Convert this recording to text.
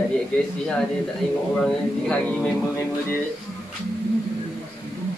Dia agresif lah, dia tak tengok orang, dia lari member-member dia.